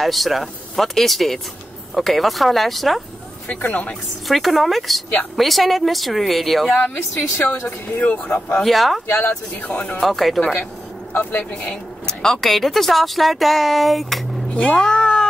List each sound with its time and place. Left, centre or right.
0.0 s a woman's voice: centre
3.6 s speech: left
4.3 s a woman's voice: centre
7.3 s speech: left
8.3 s speech: centre
8.6 s a woman's voice: centre
9.1 s speech: left
9.9 s a woman's voice: centre
11.1 s speech: left
11.7 s a woman's voice: centre
14.5 s cat: centre